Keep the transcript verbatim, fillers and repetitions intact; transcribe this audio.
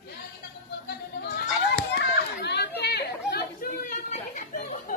Ya, kita kumpulkan dulu. Oke, langsung yang lagi satu.